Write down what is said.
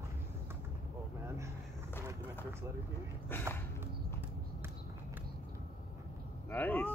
Oh man, I might get my first letter here. Nice.